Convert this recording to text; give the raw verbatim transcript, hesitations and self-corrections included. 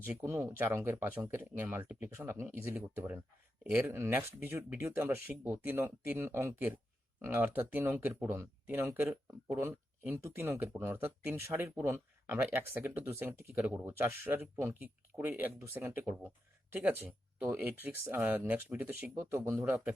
যে কোনো চার অঙ্কের, পাঁচ অঙ্কের মাল্টিপ্লিকেশন আপনি ইজিলি করতে পারেন। এর নেক্সট ভিডিওতে আমরা শিখব তিন তিন অঙ্কের, অর্থাৎ তিন অঙ্কের পূরণ, তিন অঙ্কের পূরণ ইন্টু তিন অঙ্কের পূরণ, অর্থাৎ তিন সারির পূরণ আমরা এক সেকেন্ড দু সেকেন্ডে কী করে করবো, চার সারির পূরণ কী করে এক দু সেকেন্ডে করবো, ঠিক আছে? তো এই ট্রিক্স নেক্সট ভিডিওতে শিখবো। তো বন্ধুরা।